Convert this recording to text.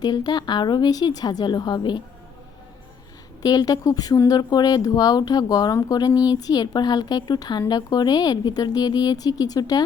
তেলটা আরও বেশি ঝাঁঝালো হবে। তেলটা খুব সুন্দর করে ধোয়া ওঠা গরম করে নিয়েছি। এরপর হালকা একটু ঠান্ডা করে এর ভিতর দিয়ে দিয়েছি কিছুটা।